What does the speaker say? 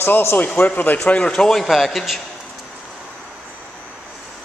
It's also equipped with a trailer towing package.